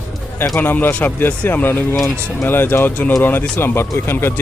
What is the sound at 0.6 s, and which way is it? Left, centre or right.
Speech, left.